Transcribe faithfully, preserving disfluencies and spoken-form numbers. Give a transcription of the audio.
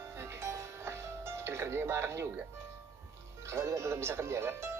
Kan kerjanya bareng juga. Kakak juga tetap bisa kerja kan?